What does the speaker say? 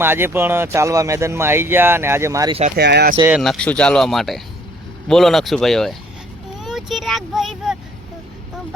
આજે પણ ચાલવા મેદાનમાં આવી ગયા અને આજે મારી સાથે આવ્યા છે નકશુ ચાલવા માટે. બોલો નકશુભાઈ હવે. હું ચિરાગભાઈ.